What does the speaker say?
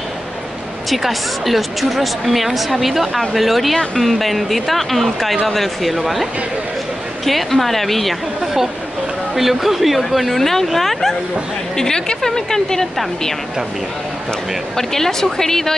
Chicas, los churros me han sabido a gloria bendita caída del cielo, ¿vale? ¡Qué maravilla! ¡Jo! Me lo he comido con una gana. Y creo que fue mi cantero también. También, también. Porque él ha sugerido.